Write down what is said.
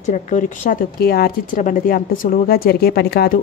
Rickshaw తొక్కి ఆర్జించడం అనేది అంత సులువుగా జరిగే పని కాదు.